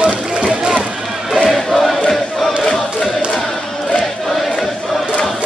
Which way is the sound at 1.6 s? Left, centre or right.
Centre.